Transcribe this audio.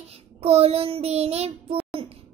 கொழுந்தினை.